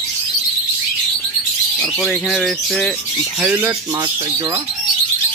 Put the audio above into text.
তারপরে এখানে রয়েছে ভায়োলেট মার্কস এক জোড়া।